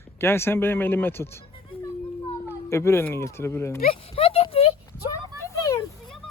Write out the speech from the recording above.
Gel sen benim elime tut. Öbür elini getir, öbür elini. Hadi çabuk gidelim.